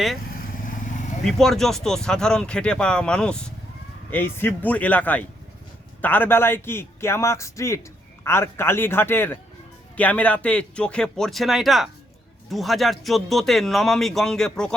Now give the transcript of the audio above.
বিপর্যস্ত সাধারণ খেটে পাওয়া মানুষ এই শিবপুর এলাকায়, তার বেলায় কি ক্যামাক স্ট্রিট আর কালীঘাটের ক্যামেরাতে চোখে পড়ছে না এটা? 2014-তে নমামি গঙ্গে প্রকল্প।